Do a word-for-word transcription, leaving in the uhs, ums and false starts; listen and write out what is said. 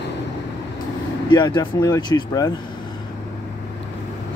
Yeah, I definitely like cheese bread.